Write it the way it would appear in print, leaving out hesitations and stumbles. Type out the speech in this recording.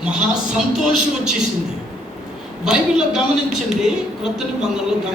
మహా సంతోషం వచ్చేసింది. బైబిల్లో గమనించండి, క్రొత్త నిబంధనలో.